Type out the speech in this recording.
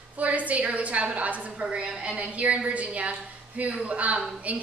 Florida State Early Childhood Autism Program, and then here in Virginia, who